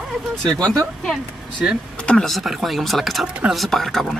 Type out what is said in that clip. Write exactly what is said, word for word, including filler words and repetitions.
¿Sí? ¿Cuánto? cien. ¿cien? Ahorita me las vas a pagar cuando lleguemos a la casa. Ahorita me las vas a pagar, cabrón.